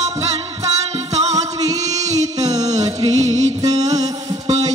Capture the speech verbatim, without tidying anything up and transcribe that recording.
Berantan to cerita cerita.